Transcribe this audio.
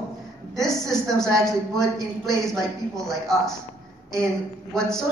These systems are actually put in place by people like us. And what